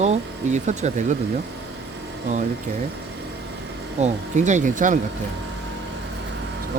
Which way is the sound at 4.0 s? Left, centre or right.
Right.